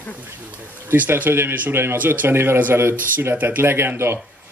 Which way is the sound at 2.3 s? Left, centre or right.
Right.